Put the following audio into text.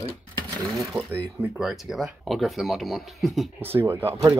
So we'll put the mid-grade together. I'll go for the modern one. We'll see what we got. I've probably